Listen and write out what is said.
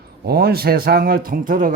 온 세상을 통틀어.